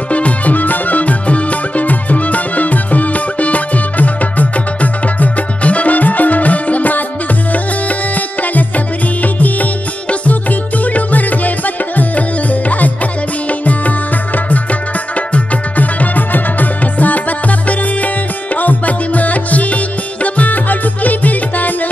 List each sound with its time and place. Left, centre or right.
0.1 s music: left